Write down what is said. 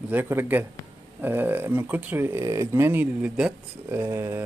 ازيكم يا رجاله؟ من كتر ادماني للليدات.